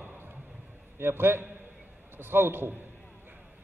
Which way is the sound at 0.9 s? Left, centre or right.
Right.